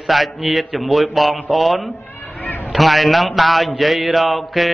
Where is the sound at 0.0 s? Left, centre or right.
Centre.